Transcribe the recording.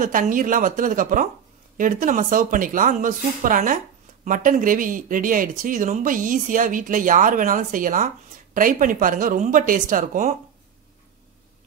இந்த தண்ணீர்லாம் வத்துனதுக்கப்புறம் எடுத்து நம்ம சர்வ் பண்ணிக்கலாம். அந்த மாதிரி சூப்பரான mutton gravy ready ஆயிடுச்சு. இது ரொம்ப ஈஸியாக வீட்டில் யார் வேணாலும் செய்யலாம். ட்ரை பண்ணி பாருங்கள், ரொம்ப டேஸ்ட்டாக இருக்கும்.